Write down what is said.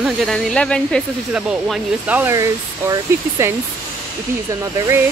111 pesos, which is about $1 US or 50 cents if you use another rate.